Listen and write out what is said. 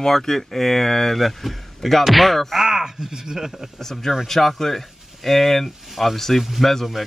Market and I got Murph some German chocolate and obviously Mezzo Mix.